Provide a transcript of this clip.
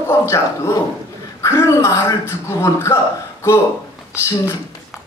꼼짝도. 그런 말을 듣고 보니까 그